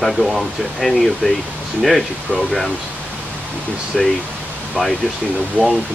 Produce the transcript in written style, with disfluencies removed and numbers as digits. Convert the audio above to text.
I go on to any of the Synergic programs, you can see by adjusting the one